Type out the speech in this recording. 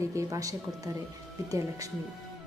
ಭಾಷೆ ಕೊಡ್ತಾರೆ ವಿದ್ಯಾಲಕ್ಷ್ಮಿ.